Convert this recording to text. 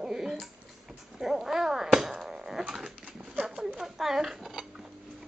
Aku makan.